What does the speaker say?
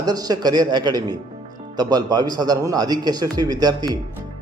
आदर्श career academy, तब्बल 22,000हून अधिक यशस्वी विद्यार्थी.